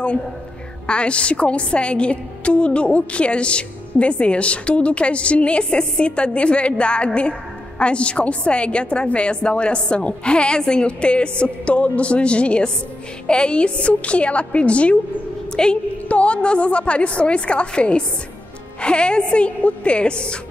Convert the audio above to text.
A gente consegue tudo o que a gente deseja, tudo o que a gente necessita de verdade, a gente consegue através da oração. Rezem o terço todos os dias. É isso que ela pediu em todas as aparições que ela fez. Rezem o terço.